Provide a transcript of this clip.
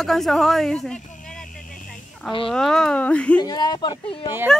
Aconsejó, dice. Oh. Señora deportiva.